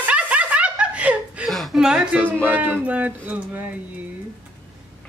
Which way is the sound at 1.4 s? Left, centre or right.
Centre.